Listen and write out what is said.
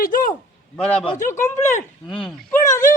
લીધો. બરાબર. બધું કમ્પ્લીટ. પણ હજી.